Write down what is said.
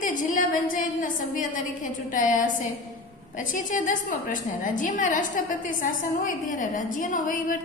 તે જિલ્લા પંચાયતના સભ્ય તરીકે ચૂંટાયા હશે. પછી છે 10મો પ્રશ્ન, રાજ્યમાં રાષ્ટ્રપતિ શાસન હોય ત્યારે રાજ્યનો વહીવટ.